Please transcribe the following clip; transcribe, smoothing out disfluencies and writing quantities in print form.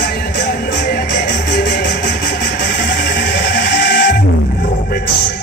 You don't know your destiny. Mix.